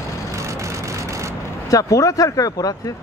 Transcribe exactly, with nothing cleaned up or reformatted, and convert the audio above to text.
자, 볼하트 할까요? 볼하트?